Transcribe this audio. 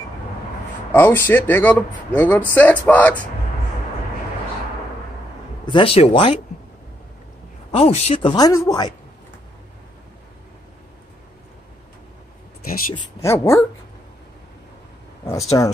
Oh shit, there go the sex box. Is that shit white? Oh shit, the light is white. That shit, that work? I was turning.